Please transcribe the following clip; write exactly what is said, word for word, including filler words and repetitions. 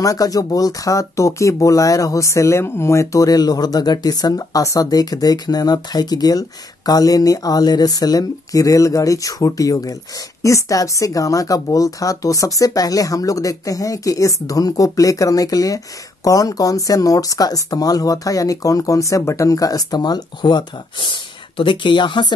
गाना का जो बोल था, तोकी बोलाए रहो सेलेम मैं तोरे लोहरदगा टीसन, आशा देख देख नैना थक गेल, काले ने आले रे सेलेम की रेलगाड़ी छूट यो गेल। इस टाइप से गाना का बोल था। तो सबसे पहले हम लोग देखते हैं कि इस धुन को प्ले करने के लिए कौन कौन से नोट्स का इस्तेमाल हुआ था, यानी कौन कौन से बटन का इस्तेमाल हुआ था। तो देखिए यहाँ से।